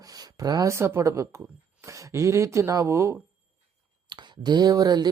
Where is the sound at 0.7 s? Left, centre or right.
Right.